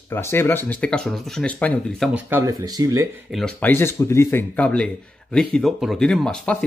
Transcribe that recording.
Las hebras, en este caso nosotros en España utilizamos cable flexible, en los países que utilicen cable rígido, pues lo tienen más fácil.